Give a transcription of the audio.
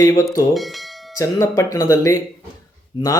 ಇವತ್ತು ಚನ್ನಪಟ್ಟಣದಲ್ಲಿ.